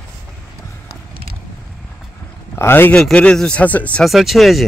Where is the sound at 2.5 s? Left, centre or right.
Left.